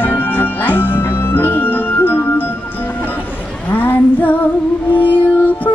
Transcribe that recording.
Like me. And though you